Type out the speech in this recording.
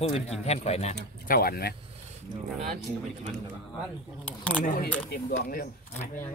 ผู้อื่นกินแทนข่อยนะเจ้าอันไหม เต็มดวงเลย